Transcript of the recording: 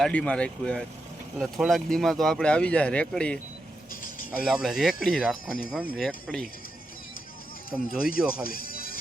ગાડીમાં રાખ્યું છે. એટલે થોડાક દીમાં તો આપણે આવી જાય રેકડી. એટલે આપણે રેકડી રાખવાની પણ રેકડી તમે જોઈજો ખાલી.